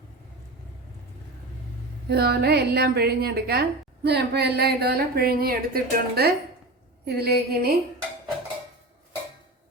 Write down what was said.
ഇതുപോലെ എല്ലാം പിഴിഞ്ഞെടുക്കാം. ഞാൻ ഇപ്പോൾ എല്ലാം ഇതുപോലെ പിഴിഞ്ഞെടുത്തിട്ടുണ്ട്. ഇതിലേക്കിനി